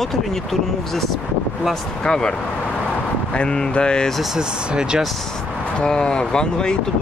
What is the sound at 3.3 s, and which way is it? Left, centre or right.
Speech, centre.